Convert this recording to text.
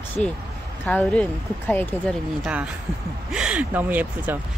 역시 가을은 국화의 계절입니다. 너무 예쁘죠?